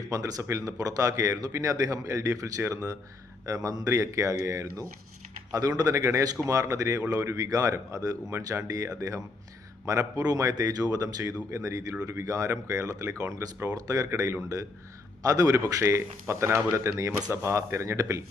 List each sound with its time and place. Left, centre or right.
0.0 s speech: right
5.9 s speech: right
8.3 s speech: right
15.2 s speech: right
15.6 s speech: right